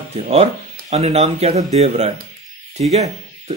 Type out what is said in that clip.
थे और अन्य नाम क्या था? देवराय। ठीक है, तो।